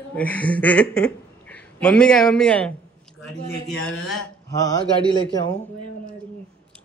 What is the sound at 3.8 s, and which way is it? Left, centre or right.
A man's voice, centre.